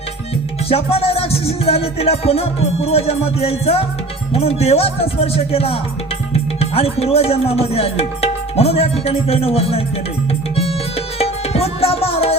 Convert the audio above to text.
शापाने राक्षसी झाली, तिला पुन्हा पूर्वजन्मात यायचं म्हणून देवाचा स्पर्श केला आणि पूर्वजन्मामध्ये आली. म्हणून या ठिकाणी कवीनं वर्णन केले. पुतना माराया.